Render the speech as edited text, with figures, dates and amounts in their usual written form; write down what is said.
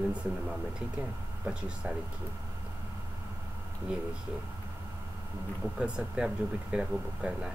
Cinema में, ठीक है, 25 तारीख की। ये देखिए, बुक कर सकते हैं आप जो भी टिकट आपको बुक करना है।